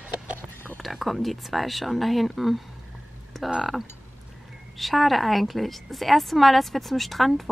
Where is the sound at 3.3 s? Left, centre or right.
Centre.